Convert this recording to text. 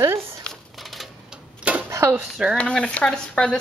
Poster, and I'm going to try to spread this